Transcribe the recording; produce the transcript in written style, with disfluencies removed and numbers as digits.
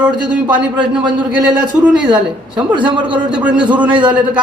करोडचे तुम्ही पाणी प्रश्न मंजूर केलेले सुरू नाही झाले. 100-100 करोडचे प्रश्न सुरू नाही झाले तर काय?